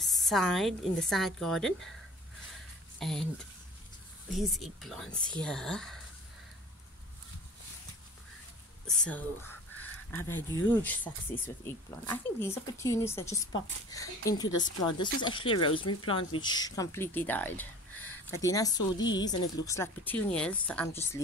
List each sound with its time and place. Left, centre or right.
0.0 s a woman's voice: centre
3.0 s speech: centre
4.4 s a woman's voice: centre
8.8 s speech: centre
15.9 s speech: left
16.3 s speech: centre